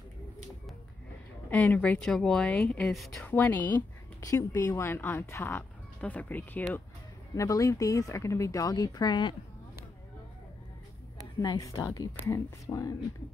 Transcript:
And Rachel Roy is 20. Cute bee one on top. Those are pretty cute. And I believe these are going to be doggy print. Nice doggy prints one.